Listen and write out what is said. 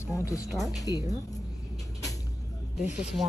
Going to start here. This is one.